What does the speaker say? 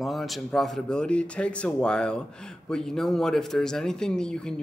Launch and profitability takes a while, but you know what? If there's anything that you can do